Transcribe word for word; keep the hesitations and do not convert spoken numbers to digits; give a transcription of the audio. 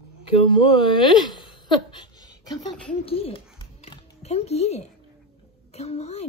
Come on. Come on, come get it. Come get it. Come on.